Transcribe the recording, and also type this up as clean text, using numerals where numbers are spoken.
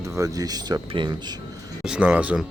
25. Znalazłem.